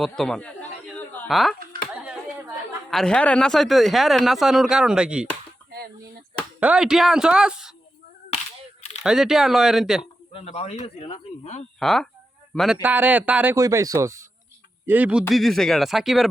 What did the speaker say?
বর্তমান। হ্যাঁ, আর হ্যাঁ রে নাচাইতে, হ্যাঁ রে নাচানোর কারণটা কি? এই টিয়া আনছস? এই যে টিয়া লয়ের নিতে। হ্যাঁ, মানে তারে তারে কই পাইছস? এই বুদ্ধি দিছে কেডা? সাকিবের।